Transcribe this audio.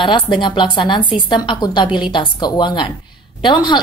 Selaras dengan pelaksanaan sistem akuntabilitas keuangan. Dalam hal